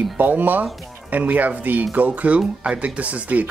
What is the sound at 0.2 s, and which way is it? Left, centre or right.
Speech, right.